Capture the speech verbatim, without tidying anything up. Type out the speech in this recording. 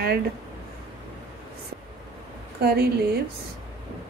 Add curry leaves.